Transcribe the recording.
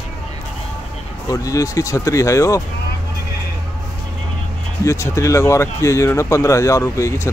और जी जो इसकी छतरी है, ये छतरी लगवा रखी है जिन्होंने 15,000 रुपये की छतरी।